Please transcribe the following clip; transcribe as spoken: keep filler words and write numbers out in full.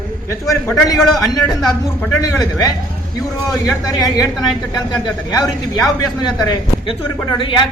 ಹೆಚ್ಚುವರಿ ಪಟಳಿಗಳು ಹನ್ನೆರಡರಿಂದ ಹದಿಮೂರು ಪಟಳಿಗಳಿದಾವೆ. ಇವರು ಹೇಳ್ತಾರೆ eighth, ninth, tenth ಅಂತ ಹೇಳ್ತಾರೆ. ಯಾವ ರೀತಿ, ಯಾವ ಬೇಸ್ ಮೇಲೆ ಹೇಳ್ತಾರೆ? ಹೆಚ್ಚುವರಿ ಪಟಳಿ ಯಾಕೆ?